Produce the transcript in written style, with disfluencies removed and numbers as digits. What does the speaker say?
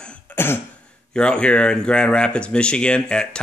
You're out here in Grand Rapids, Michigan at